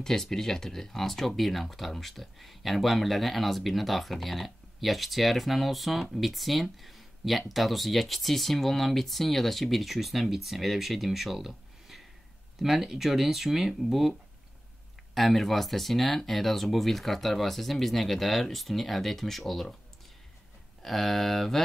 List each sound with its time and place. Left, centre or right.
0.0 s speech: centre
15.1 s speech: centre
20.8 s speech: centre